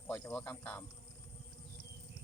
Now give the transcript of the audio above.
ปล่อยเฉพาะก้ามกราม